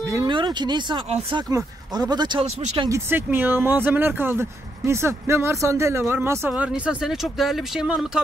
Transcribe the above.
Bilmiyorum ki Nisa, alsak mı? Arabada çalışmışken gitsek mi ya? Malzemeler kaldı. Nisa ne var? Sandalye var, masa var. Nisa senin çok değerli bir şeyin var mı?